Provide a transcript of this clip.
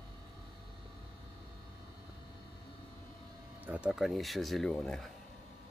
А так они еще зеленые.